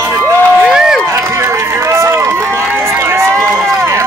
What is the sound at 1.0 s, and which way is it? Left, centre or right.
Run, right.